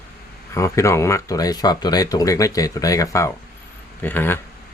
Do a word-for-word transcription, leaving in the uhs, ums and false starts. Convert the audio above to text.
เอาพี่น้องมักตัวใดชอบตัวใดตรงเลขในใจตัวใดก็เฝ้า ไปหา